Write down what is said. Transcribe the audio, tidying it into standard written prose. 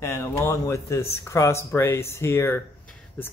And along with this cross brace here, this